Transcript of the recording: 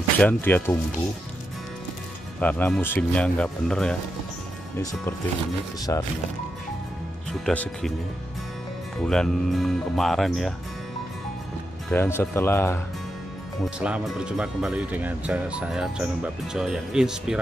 Hujan dia tumbuh karena musimnya nggak bener ya. Ini seperti ini besarnya, sudah segini bulan kemarin ya. Dan setelah, selamat berjumpa kembali dengan saya channel Mbah Bejo yang inspiratif.